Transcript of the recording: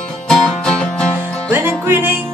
When a grinning.